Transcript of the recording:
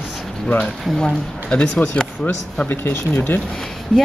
Right. In one. And this was your first publication you did?